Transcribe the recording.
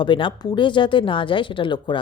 হবে না, পুড়ে যাতে না যায় সেটা লক্ষ্য রাখতে।